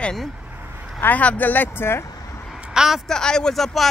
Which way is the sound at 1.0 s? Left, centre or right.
Left.